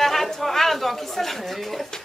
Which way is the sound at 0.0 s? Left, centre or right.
Centre.